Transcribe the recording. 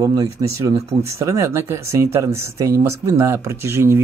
Во многих населенных пунктах страны, однако санитарное состояние Москвы на протяжении